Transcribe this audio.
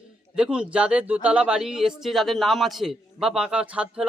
দেখুন, যাদের দোতলা বাড়ি এসছে, যাদের নাম আছে বা পাকা ছাদ ফেলা।